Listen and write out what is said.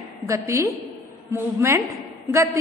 गति, मूवमेंट, गति।